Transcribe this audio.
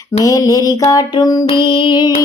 மேல் எரி காற்றும் வீழி.